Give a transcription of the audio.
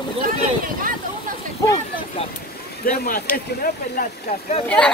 Llegando, uno secando. Es que me va a pelar.